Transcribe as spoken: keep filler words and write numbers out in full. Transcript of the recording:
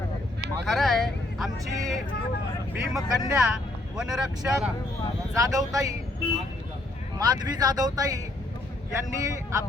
खरं आहे, आमची भीमकन्या वनरक्षक जाधवताई, माधवी जाधवताई यांनी.